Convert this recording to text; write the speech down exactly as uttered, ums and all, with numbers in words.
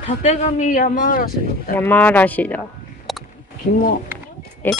たてがみ山嵐だって。山嵐だ。キモ。え？